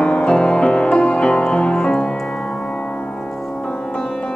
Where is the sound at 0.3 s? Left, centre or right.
Left.